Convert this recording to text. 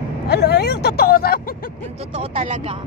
Ano yung totoo? Yung totoo talaga.